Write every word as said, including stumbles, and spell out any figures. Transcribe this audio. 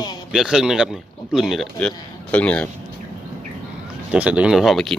เหลือครึ่งนึงครับนี่รุ่นนี่แหละเหลือครึ่งนี่ครับ จงใส่ตรงนี้เราห่อไปกิน